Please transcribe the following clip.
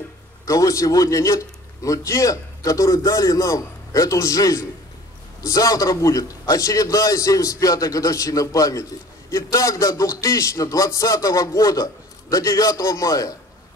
Кого сегодня нет, но те, которые дали нам эту жизнь. Завтра будет очередная 75-я годовщина памяти. И так до 2020 года, до 9 мая.